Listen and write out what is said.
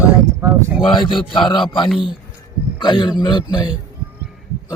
वळायचं चारा पाणी काही मिळत नाही.